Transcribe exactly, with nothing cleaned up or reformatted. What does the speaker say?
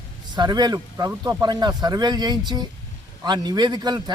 సర్వేలు ప్రభుత్వ పరంగా సర్వేలు చేయించి ఆ నివేదికలు.